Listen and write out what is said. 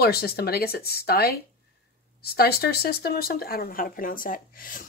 System, but I guess it's Styster system or something. I don't know how to pronounce that.